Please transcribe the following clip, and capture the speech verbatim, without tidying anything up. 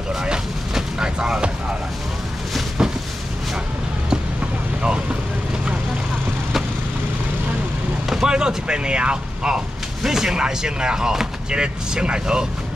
就来啊，来走啊来走啊来，哦，我讲一遍尔，吼，你先来先来吼，一个先来倒。